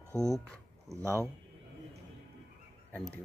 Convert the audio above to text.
Hope, love and beauty.